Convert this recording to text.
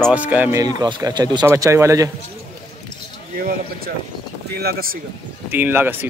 Cross का है, mail cross का। अच्छा दूसरा बच्चा ये वाला जो? ये वाला बच्चा 3,80,000 का। 3,80,000।